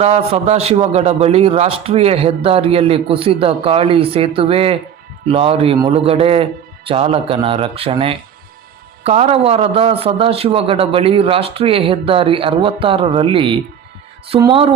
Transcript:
ಸದಾಶಿವಗಡ ಬಳಿ ರಾಷ್ಟ್ರೀಯ ಹೆದ್ದಾರಿಯಲ್ಲಿ ಕುಸಿದ ಕಾಳಿ ಸೇತುವೆ, ಲಾರಿ ಮುಳುಗಡೆ, ಚಾಲಕನ ರಕ್ಷಣೆ. ಕಾರವಾರದ ಸದಾಶಿವಗಡ ಬಳಿ ರಾಷ್ಟ್ರೀಯ ಹೆದ್ದಾರಿ 66ರಲ್ಲಿ ಸುಮಾರು